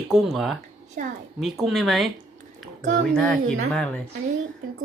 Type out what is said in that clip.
กุ้งเหรอ ใช่ มีกุ้งได้ไหม ก็ โอ้ยน่ากิน มีอยู่นะ มากเลย อันนี้เป็น